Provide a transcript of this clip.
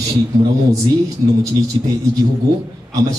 Muramuzi, ni umukinnyi w'ikipe y'igihugu. Amashyi.